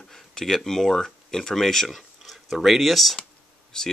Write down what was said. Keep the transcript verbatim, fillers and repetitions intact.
to get more information. The radius, you see.